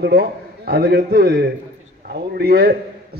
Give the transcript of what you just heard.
வந்துடும். அதுக்கடுத்து அவருடைய.